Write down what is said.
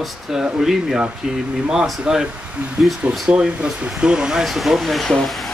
Olimia, ki ima sedaj v bistvu vso infrastrukturo, najsodobnejšo.